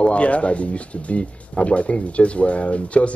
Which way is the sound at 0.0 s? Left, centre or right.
Left.